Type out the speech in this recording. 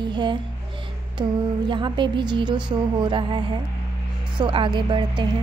है। तो यहाँ पे भी 0 शो हो रहा है। सो आगे बढ़ते हैं।